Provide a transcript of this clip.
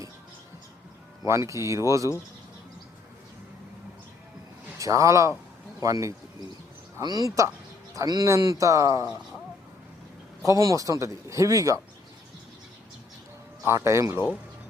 వానికి ఈరోజు చాలా వాడిని అంత తన్నంత కోపం వస్తుంటుంది హెవీగా. ఆ టైంలో.